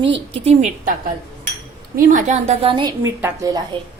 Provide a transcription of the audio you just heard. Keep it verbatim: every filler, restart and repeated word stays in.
मी किती मीठ टाकाल? मी माझ्या अंदाजाने मीठ टाकलेलं आहे.